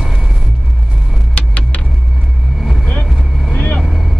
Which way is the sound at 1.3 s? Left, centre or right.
Left.